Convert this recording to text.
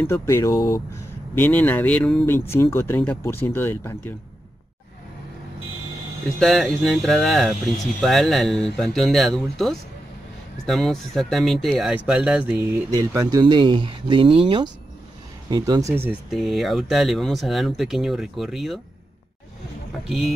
Pero vienen a ver un 25 o 30% del panteón. Esta es la entrada principal al panteón de adultos. Estamos exactamente a espaldas del panteón de niños. Entonces, ahorita le vamos a dar un pequeño recorrido. Aquí.